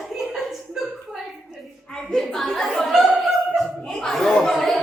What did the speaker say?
हो.